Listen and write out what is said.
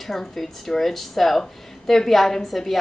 Term food storage. So there would be items that would be